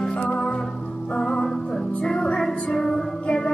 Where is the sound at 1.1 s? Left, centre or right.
Left.